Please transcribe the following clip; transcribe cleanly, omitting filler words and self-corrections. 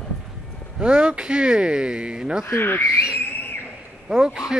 Okay, nothing that's... Okay.